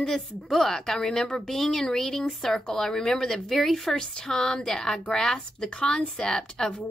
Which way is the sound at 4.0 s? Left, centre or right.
Centre.